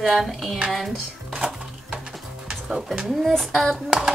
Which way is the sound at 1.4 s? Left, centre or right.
Centre.